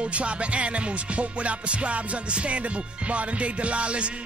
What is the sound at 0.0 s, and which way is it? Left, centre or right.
Music, right.